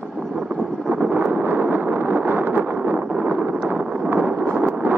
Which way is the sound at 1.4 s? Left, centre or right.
Right.